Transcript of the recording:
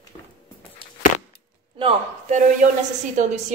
No, pero yo necesito lucir.